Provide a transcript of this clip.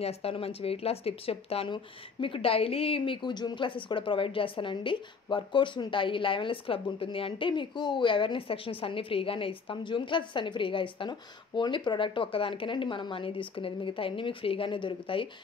చేస్తాను, మంచి weight loss tips చెప్తాను. మీకు డైలీ మీకు జూమ్ క్లాసెస్ కూడా ప్రొవైడ్ చేస్తానండి. వర్కౌట్స్ ఉంటాయి, లైవెన్లెస్ క్లబ్ ఉంటుంది. అంటే మీకు అవేర్నెస్ సెక్షన్స్ అన్నీ ఫ్రీగానే ఇస్తాం, జూమ్ క్లాసెస్ అన్నీ ఫ్రీగా ఇస్తాను. ఓన్లీ ప్రోడక్ట్ ఒక్కదానికేనండి మనం మనీ తీసుకునేది, మిగతా అన్నీ మీకు ఫ్రీగానే దొరుకుతాయి.